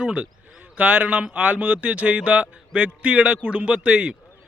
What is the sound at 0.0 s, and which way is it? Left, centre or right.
A man's voice, right.